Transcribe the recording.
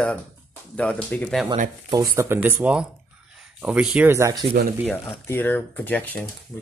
The big event when I post up on this wall. Over here is actually going to be a theater projection.